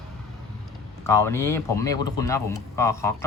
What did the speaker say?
ก็วันนี้ผมเมฆพุทธคุณนะครับผมก็ขอ